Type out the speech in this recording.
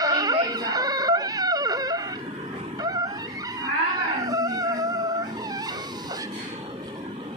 હા.